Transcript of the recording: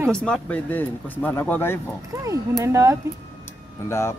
Niko smart by the way, niko smart. Nakuwaga hivyo. Kai, unaenda wapi? Nenda.